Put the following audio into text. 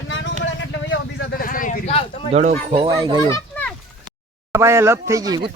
દડો ખોવાઈ ગયો ભાઈ, લપ થઈ ગઈ.